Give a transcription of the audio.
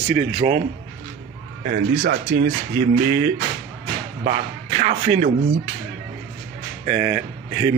See the drum, and these are things he made by carving the wood. And he